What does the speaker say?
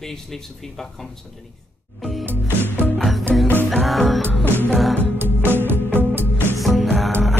Please leave some feedback comments underneath. I've been found out, so now.